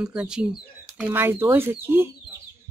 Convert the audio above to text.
No cantinho tem mais dois aqui.